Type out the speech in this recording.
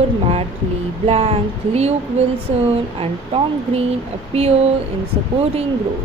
Matt LeBlanc, Luke Wilson, and Tom Green appear in supporting roles.